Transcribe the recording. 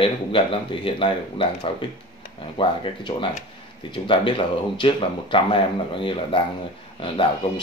Nó cũng gần lắm, thì hiện nay cũng đang pháo kích qua cái chỗ này. Thì chúng ta biết là hôm trước là 100 em là coi như là đang đảo công.